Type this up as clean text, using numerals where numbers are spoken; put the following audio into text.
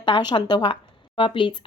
आता शांत व्हा प्लीज.